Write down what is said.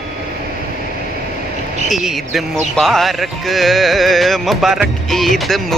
Eid Mubarak Mubarak Eid.